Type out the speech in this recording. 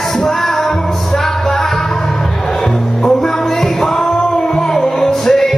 That's why I'm gonna stop by on my way home. Say.